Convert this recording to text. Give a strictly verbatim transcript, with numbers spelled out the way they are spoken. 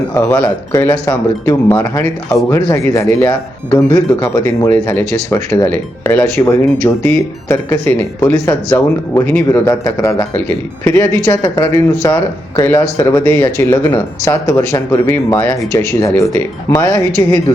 अहवालात कैलासचा मृत्यू मारहाणीत अवघड जागी झालेल्या गंभीर दुखापतींमुळे झाल्याचे स्पष्ट झाले. कैलासची बहीण ज्योती तरकसेने पोलिसात जाऊन वहिनी विरोधात तक्रार दाखल केली. फिर्यादीच्या तक्रारीनुसार कैलास सरवदे याचे लग्न सात वर्षांपूर्वी माया हिच्याशी झाले होते. माया हिचे हे.